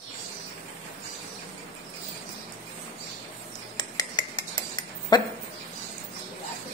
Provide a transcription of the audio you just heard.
What?